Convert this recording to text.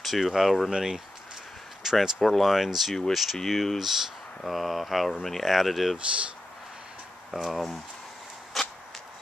To however many transport lines you wish to use, however many additives.